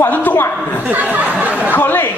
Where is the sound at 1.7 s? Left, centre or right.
Left.